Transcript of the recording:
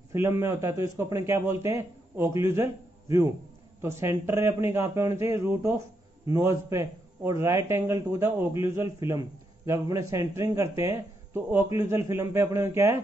Film में होता है, तो इसको अपने क्या बोलते हैं? Occlusal view. तो सेंटर अपनी कहाँ पे होना चाहिए? Root of nose पे, और right angle to the occlusal film. जब अपने सेंटरिंग करते हैं तो ओक्लूजल फिल्म पे अपने क्या है?